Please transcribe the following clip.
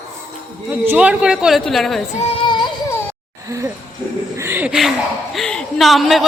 জোর করে কোলে তোলার হয়েছে। নামবে।